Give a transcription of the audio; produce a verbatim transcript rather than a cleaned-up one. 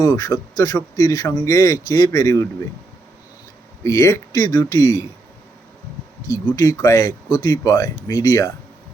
সত্য শক্তির সঙ্গে কে পেরে উঠবে? ওই একটি দুটি কি গুটি কয়েক কতিপয় মিডিয়া।